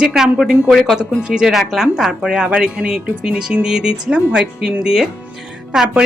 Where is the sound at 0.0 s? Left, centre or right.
Centre.